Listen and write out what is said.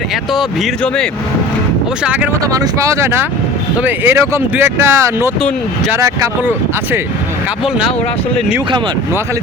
এত ভিড় জমে, অবশ্য আগের মতো মানুষ পাওয়া যায় না। তবে এরকম দু একটা নতুন যারা কাপল আছে, কাপল না, ওরা আসলে নিউ খামার, নোয়াখালী।